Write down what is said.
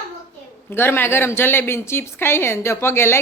ગરમા ગરમ જલેબી ને ચિપ્સ ખાઈ છે ને જો પગે લાગી.